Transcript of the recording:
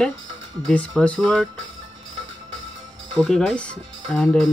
This password. Okay guys, and